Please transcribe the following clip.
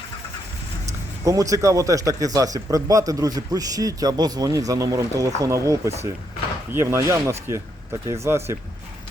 Кому цікаво теж такий засіб придбати, друзі, пишіть або дзвоніть за номером телефона в описі. Є в наявності такий засіб.